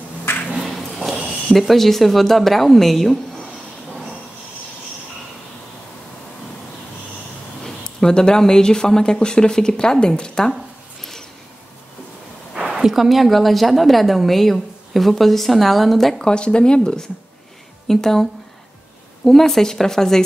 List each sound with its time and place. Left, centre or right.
0.6 s a sound: centre
1.5 s a woman's voice: centre
7.6 s speech: centre
12.7 s a woman's voice: centre
16.2 s a woman's voice: centre